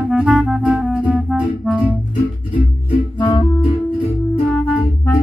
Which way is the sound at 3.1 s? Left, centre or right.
Centre.